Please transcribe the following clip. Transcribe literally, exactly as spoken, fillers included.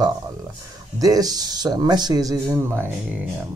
This message is in my um,